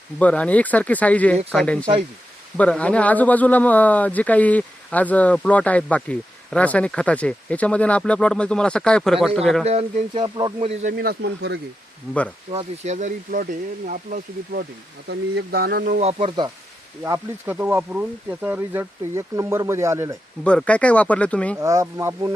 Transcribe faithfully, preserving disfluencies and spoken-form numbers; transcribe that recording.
बरं, आणि एकसारखी साईज आहे कांड्यांची? एकसारखी साईज आहे. बरं, आणि आजूबाजूला म, जे काही आज प्लॉट आहेत बाकी रासायनिक खताचे, याच्यामध्ये आणि आपल्या प्लॉटमध्ये तुम्हाला असा काय फरक वाटतो वेगळा? आणि आपल्या आणि त्यांच्या प्लॉटमध्ये जमीन आसमान फरक आहे. बरं. तो आता शेजारी प्लॉट आहे आणि आपला सुद्धा प्लॉट आहे. आता मी एक दाणा न वापरता आपलीच खतं वापरून त्याचा रिझल्ट एक नंबर मध्ये आलेला आहे. बरं, काय काय वापरले तुम्ही? अं, आपण.